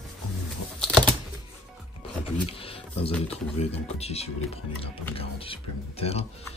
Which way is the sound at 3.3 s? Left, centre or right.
Centre.